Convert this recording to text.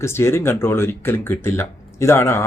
Steering control ഒരിക്കലും കിട്ടില്ല. ഇതാണ്.